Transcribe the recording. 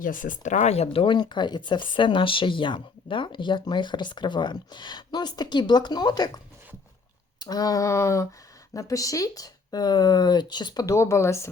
Я сестра, я донька, і це все наше я, да? Як ми їх розкриваємо. Ну, ось такий блокнотик. Напишіть, чи сподобалось.